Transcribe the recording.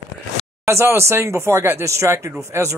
As I was saying before I got distracted with Ezra.